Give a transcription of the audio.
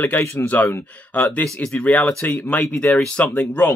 Relegation zone. This is the reality. Maybe there is something wrong.